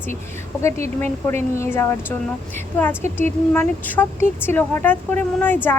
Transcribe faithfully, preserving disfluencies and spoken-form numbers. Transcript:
ওকে treatment করে নিয়ে যাওয়ার জন্য। তো আজকে ট্রিট মানে সব ঠিক ছিল, হঠাৎ করে মনে হয়।